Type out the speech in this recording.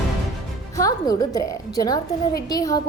ಹಾಗೆ ನೋಡಿದ್ರೆ ಜನಾರ್ದನ ರೆಡ್ಡಿ ಹಾಗೂ